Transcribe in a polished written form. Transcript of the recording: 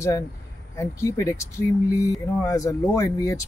and keep it extremely, you know, as a low NVH.